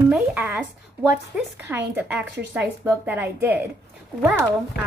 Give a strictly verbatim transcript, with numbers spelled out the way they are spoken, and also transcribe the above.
You may ask, what's this kind of exercise book that I did? Well,